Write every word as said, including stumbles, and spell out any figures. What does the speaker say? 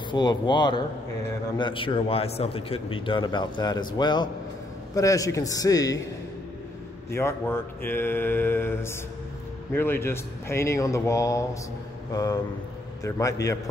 Full of water, and I'm not sure why something couldn't be done about that as well. But as you can see, the artwork is merely just painting on the walls. Um, there might be a